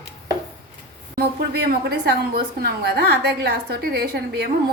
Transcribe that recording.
ముప్పుడు బియ్యం ఒకటి సగం పోసుకున్నాం కదా, అదే గ్లాస్ తోటి రేషన్ బియ్యము.